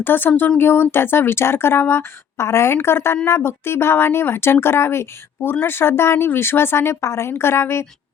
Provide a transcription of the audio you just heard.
अर्थ समजून घेऊन त्याचा विचार करावा. पारायण करताना भक्तिभावाने वाचन करावे. पूर्ण श्रद्धा आणि विश्वासाने पारायण करावे.